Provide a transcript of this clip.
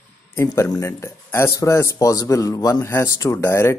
Impermanent. As far as possible, one has to direct